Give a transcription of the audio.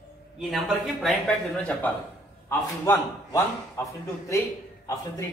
ఈ నెంబర్కి prime factor ఎన్నో చెప్పాలి. Option 1 1, option 2 3, option 3.